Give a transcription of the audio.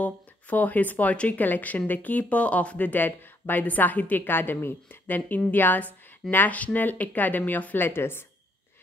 For his poetry collection, The Keeper of the Dead, by the Sahitya Akademi, then India's National Academy of Letters.